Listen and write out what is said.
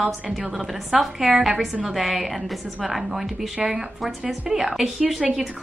And do a little bit of self-care every single day, and this is what I'm going to be sharing for today's video. A huge thank you to